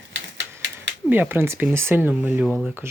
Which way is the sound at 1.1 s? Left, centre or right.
Right.